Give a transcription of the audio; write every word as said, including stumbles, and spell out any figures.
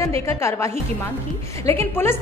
देकर कार्रवाई की मांग की, लेकिन पुलिस।